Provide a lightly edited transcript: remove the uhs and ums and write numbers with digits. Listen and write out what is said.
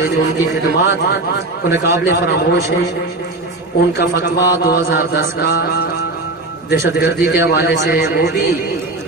जो उनकी खिदमात हैं वो नाकाबिल फरामोश हैं। उनका फतवा 2010 का दहशतगर्दी के हवाले से वो भी।